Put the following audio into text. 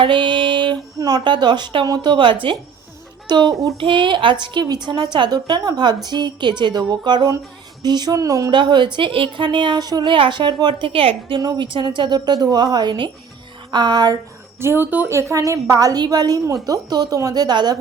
9:30 10টা মতো বাজে। তো উঠে আজকে বিছানার চাদরটা না ভাবছি কেচে দেবো, কারণ ভীষণ নোংরা হয়েছে। এখানে আসলে আসার পর থেকে একদিনও বিছানার চাদরটা ধোয়া হয়নি। আর যেহেতু এখানে বালি বালি মতো, তো তোমাদের দাদা।